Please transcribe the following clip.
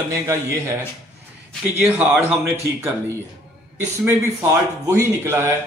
करने का ये है कि ये हार्ड हमने ठीक कर ली है, इसमें भी फॉल्ट वही निकला है।